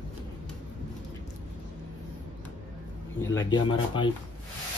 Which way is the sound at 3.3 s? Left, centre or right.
Centre.